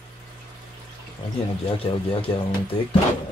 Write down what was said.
我紧来举翘举翘，第一。